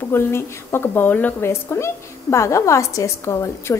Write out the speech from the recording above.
పప్పుగుల్ని ఒక బౌల్లోకి వేసుకుని బాగా వాష్ చేసుకోవాలి.